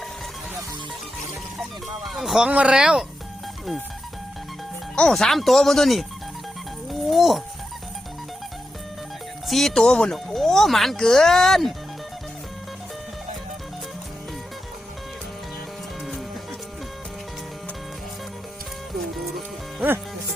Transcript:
ของมาแล้ว โอ้ สามตัวบนตัวนี้ โอ้ สี่ตัวบน โอ้ หมานเกิน ดู ดู ดู